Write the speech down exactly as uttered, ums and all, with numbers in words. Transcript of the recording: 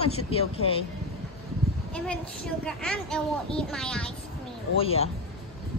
One should be okay. If it's sugar ant, it will eat my ice cream. Oh yeah.